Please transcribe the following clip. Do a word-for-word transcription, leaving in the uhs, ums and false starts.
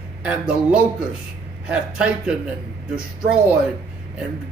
And the locust hath taken and destroyed and